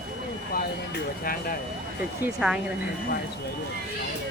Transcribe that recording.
ควายมันอยู่กับช้างได้ เป็นขี้ช้างใช่ไหม ควายสวยด้วย.